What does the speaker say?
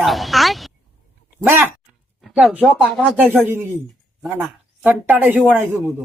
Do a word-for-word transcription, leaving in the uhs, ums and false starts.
મેં જલસો પાપડા જલસો જિંદગી. ના ના, કંટાળે શું બનાવીશું હું તો.